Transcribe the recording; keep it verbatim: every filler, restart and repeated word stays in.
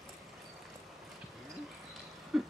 (no speech)